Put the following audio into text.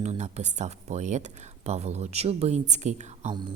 Написав поет Павло Чубинський, а